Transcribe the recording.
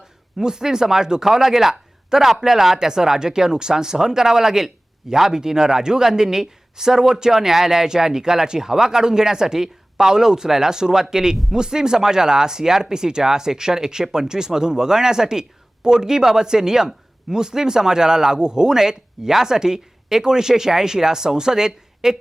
मुस्लिम समाज दुखावला गेला तर आपल्याला त्याचं राजकीय नुकसान सहन करावं लागेल. या भीतीनं राजीव गांधींनी सर्वोच्च न्यायालयाच्या निकालाची हवा काढून घेण्यासाठी पावलं उचलायला सुरुवात केली. मुस्लिम समाजाला सीआरपीसीच्या सेक्शन 125मधून वगळण्यासाठी पोटगीबाबतचे नियम मुस्लिम समाजाला लागू होऊ नयेत यासाठी 1986ला संसदेत एक